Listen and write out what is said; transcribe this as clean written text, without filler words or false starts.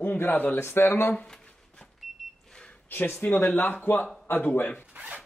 Un grado all'esterno, cestino dell'acqua a 2.